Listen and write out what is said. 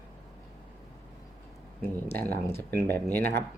นี่ด้านหลังจะเป็นแบบนี้นะครับ